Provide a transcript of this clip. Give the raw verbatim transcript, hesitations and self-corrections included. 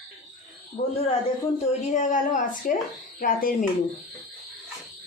বন্ধুরা দেখুন, তৈরি হয়ে গেল আজকে রাতের মেনু।